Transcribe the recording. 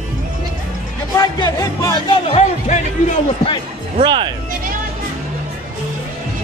You might get hit by another hurricane if you don't repent. Right.